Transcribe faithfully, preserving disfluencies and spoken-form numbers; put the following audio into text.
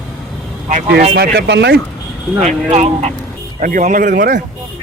কি smart card পান নাই? না। এখন কি মামলা করে তোমারে?